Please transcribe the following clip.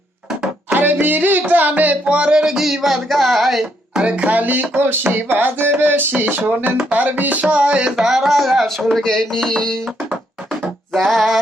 আরে বিড়ি টানে পরের গিবাদ গায়, আরে খালি কলসি বাজে বেশি, শোনেন তার বিষয় যারা আসল জ্ঞানী।